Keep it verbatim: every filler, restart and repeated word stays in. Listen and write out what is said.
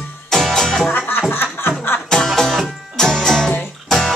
No way.